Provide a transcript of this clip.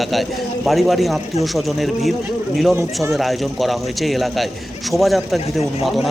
এলাকায় বাড়ি বাড়ি আত্মীয় স্বজনের ভিড়, মিলন উৎসবের আয়োজন করা হয়েছে এলাকায়। শোভাযাত্রা ঘিরে উন্মাদনা।